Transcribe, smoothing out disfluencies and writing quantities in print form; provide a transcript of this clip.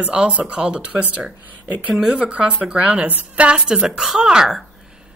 Is also called a twister. It can move across the ground as fast as a car.